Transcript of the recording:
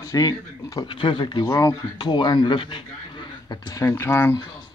See, it works perfectly well. You can pull and lift at the same time.